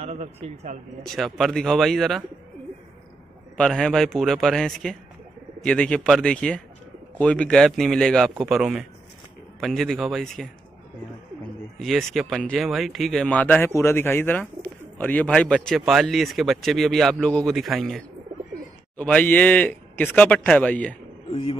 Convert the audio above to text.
सब छील छाल दिया। अच्छा पर दिखाओ भाई ज़रा, पर हैं भाई, पूरे पर हैं इसके। ये देखिए पर देखिए, कोई भी गैप नहीं मिलेगा आपको परों में। पंजे दिखाओ भाई इसके, ये इसके पंजे हैं भाई, ठीक है। मादा है पूरा, दिखाई ज़रा। और ये भाई बच्चे पाल लिए, इसके बच्चे भी अभी आप लोगों को दिखाएंगे। तो भाई ये किसका पट्टा है भाई ये?